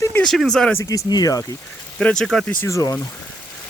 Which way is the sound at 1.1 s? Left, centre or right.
Left.